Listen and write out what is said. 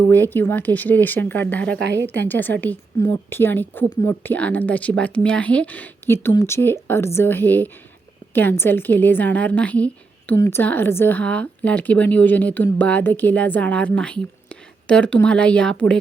पिवळे किंवा केशरी रेशन कार्ड धारक आहे त्यांच्यासाठी मोठी आणि खूप मोठी आनंदाची बातमी आहे की तुमचे अर्ज हे कॅन्सल केले जाणार नाही. तुमचा अर्ज हा लाडकी बहीण योजनेतून बाद केला जाणार नाही. तर तुम्हाला यापुढे.